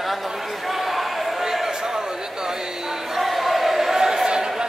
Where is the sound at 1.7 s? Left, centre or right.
Right.